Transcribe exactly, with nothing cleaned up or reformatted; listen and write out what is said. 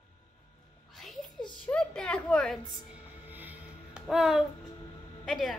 Why is his shirt backwards? Well, I did that.